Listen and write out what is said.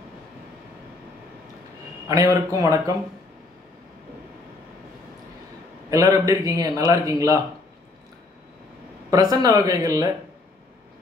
அனைவருக்கும் வணக்கம். எல்லாரும் எப்படி இருக்கீங்க? நல்லா இருக்கீங்களா? பிரசன்ன வகைகளில்.